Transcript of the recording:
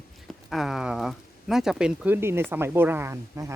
น่าจะเป็นพื้นดินในสมัยโบราณนะฮะ